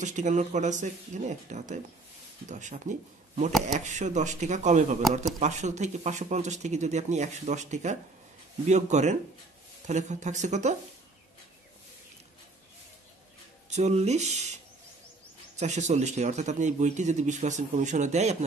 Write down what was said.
টাকার নোট করা আছে এখানে একটা, অতএব 10। আপনি মোটে 110 টাকা কমে পাবেন। অর্থাৎ 500 থেকে 550 থেকে যদি আপনি 110 টাকা বিয়োগ করেন তাহলে থাকছে কত? 440 টাকা। অর্থাৎ আপনি এই বইটি যদি 20% কমিশনে দেয় আপনার।